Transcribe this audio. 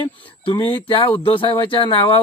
तुम्ही त्या उद्धव साहेबाच्या नावावर.